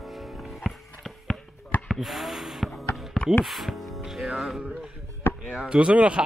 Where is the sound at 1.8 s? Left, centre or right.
Centre.